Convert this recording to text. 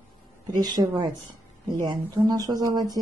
Пришивать ленту нашу золотистую.